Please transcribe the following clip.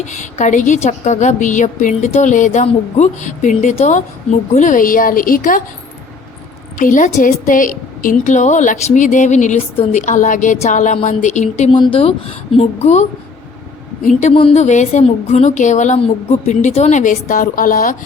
కడిగి చక్కగా బియ్య పిండితో లేదా ముగ్గు పిండితో ముగ్గులు వేయాలి. ఇక ఇలా చేస్తే ఇంట్లో లక్ష్మీదేవి నిలుస్తుంది. అలాగే చాలామంది ఇంటి ముందు వేసే ముగ్గును కేవలం ముగ్గు పిండితోనే వేస్తారు. అలా.